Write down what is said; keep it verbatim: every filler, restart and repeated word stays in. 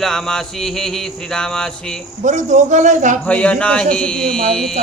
रामाशी हेही श्रीरामाशी. बरं, दोघालाही धाक भय हे कशासाठी? नाही. मागे.